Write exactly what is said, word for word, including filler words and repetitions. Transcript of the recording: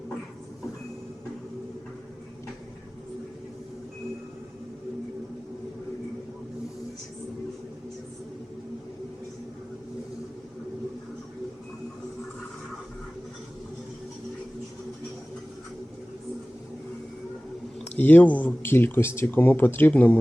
Є в кількості, кому потрібно.